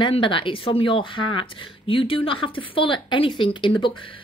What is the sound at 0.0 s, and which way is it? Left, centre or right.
Speech, left.